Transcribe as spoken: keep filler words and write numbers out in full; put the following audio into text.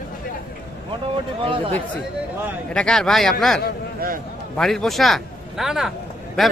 এই যে দেখছি, এটা কার ভাই আপনার বাড়ির পোষা? না না।